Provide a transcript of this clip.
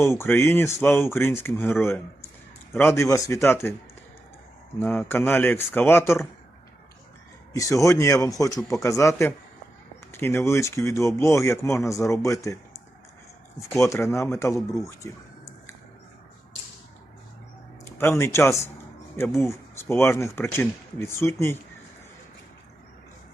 Україні, слава українським героям! Радий вас вітати на каналі Екскаватор. І сьогодні я вам хочу показати такий невеличкий відеоблог, як можна заробити вкотре на металобрухті. Певний час я був з поважних причин відсутній.